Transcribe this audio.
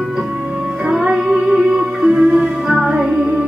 ไทยคือไทย